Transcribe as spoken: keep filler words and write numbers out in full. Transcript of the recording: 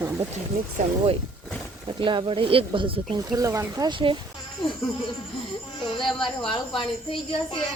બધું મિક્સન હોય એટલે આપણે એક બાજુ થઈને ઠલવવાનું થશે. તો હવે અમારે વાળું પાણી થઈ જશે.